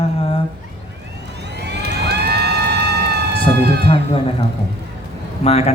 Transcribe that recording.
บ สวัสดีทุกท่านด้วยนะครับผม มากัน